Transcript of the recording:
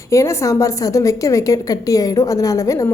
ஏன்னா சாம்பார் சாதம் வைக்க வைக்க கட்டி ஆகிடும். அதனாலவே நம்ம